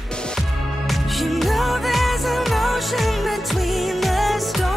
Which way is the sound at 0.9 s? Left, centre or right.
Centre.